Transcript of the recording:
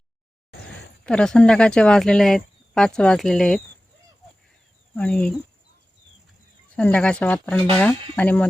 तर संध्याकाळचे वाजलेले आहेत, 5 वाजलेले आहेत आणि संध्याकाळचं वातावरण बघा आणि मग.